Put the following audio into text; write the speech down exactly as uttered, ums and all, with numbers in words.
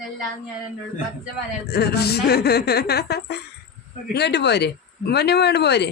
എല്ലാം ഞാൻ എന്നോട് പച്ച മലയാളത്തിലാ പറഞ്ഞേ. ഇങ്ങോട്ട് പോര്, മോനെ, വേണ്ട പോര്.